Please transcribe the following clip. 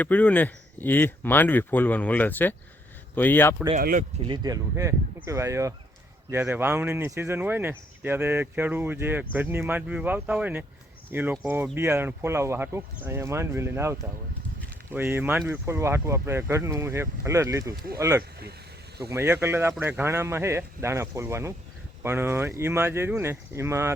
પીડ્યું ને એ માંડવી ફોલવાનું હલર છે, તો એ આપણે અલગથી લીધેલું છે. શું કહેવાય, જ્યારે વાવણીની સિઝન હોય ને ત્યારે ખેડૂત જે ઘરની માંડવી વાવતા હોય ને એ લોકો બિયારણ ફોલાવવા હાટું અહીંયા માંડવી લઈને આવતા હોય. તો એ માંડવી ફોલવા હાટું આપણે ઘરનું એક હલર લીધું હતું અલગથી. ટૂંકમાં એક હલર આપણે ઘાણામાં છે દાણા ફોલવાનું, પણ એમાં જે રહ્યું ને એમાં.